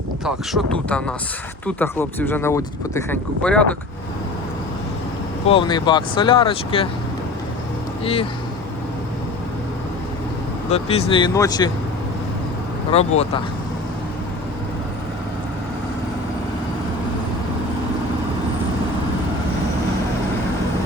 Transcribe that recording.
Так, що тут у нас? Тут хлопці вже наводять потихеньку порядок. Повний бак солярочки. І до пізньої ночі робота.